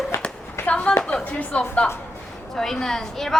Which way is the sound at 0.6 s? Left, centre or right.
Left.